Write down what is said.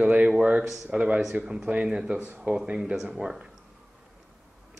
Delay works, otherwise you'll complain that the whole thing doesn't work.